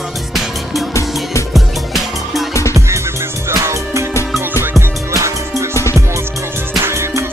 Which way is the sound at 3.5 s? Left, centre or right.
Right.